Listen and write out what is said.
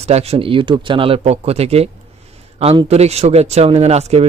Construction YouTube চ্যানেলের পক্ষ থেকে আন্তরিক শুভেচ্ছা অভিনন্দন। আজকে।